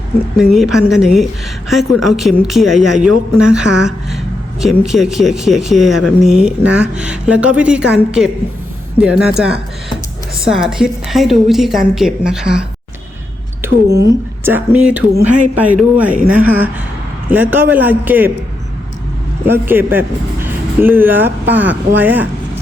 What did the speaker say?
อย่างนี้พันกันอย่างนี้ ให้คุณเอาเข็มเขี่ยอย่ายกนะคะ เข็มเขี่ยเขี่ยเขี่ยเขี่ยแบบนี้นะ แล้วก็วิธีการเก็บ เดี๋ยวนาจะ สาธิตให้ดูวิธีการเก็บนะคะ ถุงจะมีถุงให้ไปด้วยนะคะ แล้วก็เวลาเก็บ เราเก็บแบบ เหลือปากไว้อะ